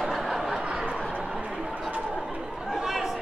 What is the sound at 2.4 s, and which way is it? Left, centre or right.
Chatter, centre.